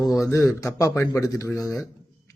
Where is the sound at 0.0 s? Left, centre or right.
Left.